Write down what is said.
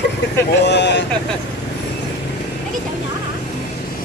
Mua Mấy cái chậu nhỏ hả?